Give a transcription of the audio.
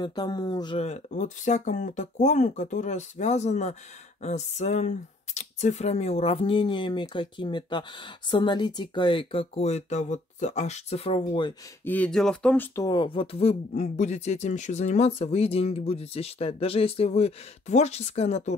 тому же, вот всякому такому, которое связано с цифрами, уравнениями какими-то, с аналитикой какой-то вот аж цифровой. И дело в том, что вот вы будете этим еще заниматься, вы и деньги будете считать. Даже если вы творческая натура,